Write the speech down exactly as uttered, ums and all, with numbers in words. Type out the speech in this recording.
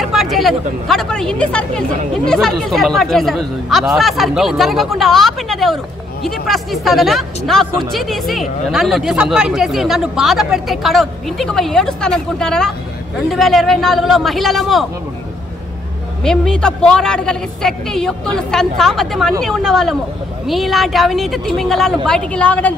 ఏర్పాటు చేయలేదు. కడపలో ఇన్ని సర్కిల్స్ ఇన్ని సర్కిల్స్ ఏర్పాటు చేశారు. అప్సరా సర్కిల్ జరగకుండా ఆపినది ఎవరు? ఇది ప్రశ్నిస్తాదనా? నా కుర్చీ తీసి నన్ను డిసప్పాయింట్ చేసి నన్ను బాధ పెడితే కడ ఇంటికి పోయి ఏడుస్తాను అనుకుంటారా? రెండు వేల ఇరవై నాలుగులో మహిళలము మేము మీతో పోరాడగలిగే శక్తి, యుక్తులు, సామర్థ్యం అన్నీ ఉన్న వాళ్ళము. మీలాంటి అవినీతి తిమింగలాలను బయటికి లాగడం.